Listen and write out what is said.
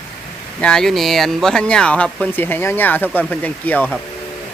หญ้าอยู่นี่อันบ่ทันยาวครับเพิ่นสิให้ยาวๆซะก่อนเพิ่นจังเกี่ยวครับ